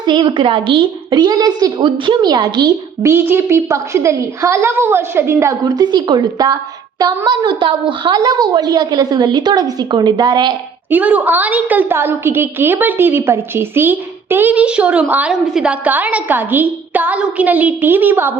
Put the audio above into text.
ಸೇವಕರಾಗಿ, real estate ಉದ್ಯಮಿಯಾಗಿ BJP ಪಕ್ಷದಲ್ಲಿ ಹಲವು ವರ್ಷದಿಂದ ಗುರುತಿಸಿಕೊಳ್ಳುತ್ತಾ ತಮ್ಮನ್ನು ತಾವು ಹಲವು ಒಳ್ಳೆಯ ಕೆಲಸದಲ್ಲಿ ತೊಡಗಿಸಿಕೊಂಡಿದ್ದಾರೆ. ಇವರು ಆನೇಕಲ್ ತಾಲೂಕಿಗೆ ಕೇಬಲ್ ಟಿವಿ ಪರಿಚಯಿಸಿ ಟಿವಿ ಶೋರೂಮ್ ಆರಂಭಿಸಿದ ಕಾರಣಕ್ಕಾಗಿ ತಾಲೂಕಿನಲ್ಲಿ ಟಿವಿ ಬಾಬು.